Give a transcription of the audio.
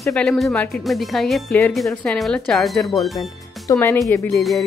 सबसे पहले मुझे मार्केट में दिखा ये फ्लेयर की तरफ से आने वाला charger ball pen, तो मैंने ये भी ले लिया।